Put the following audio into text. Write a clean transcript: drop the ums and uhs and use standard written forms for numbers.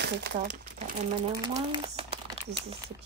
Picked up the M&M ones. This is the